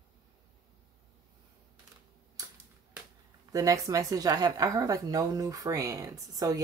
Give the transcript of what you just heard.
The next message I have, I heard like no new friends. So